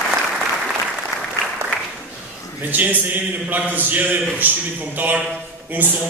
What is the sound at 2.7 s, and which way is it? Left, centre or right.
A man's voice, right.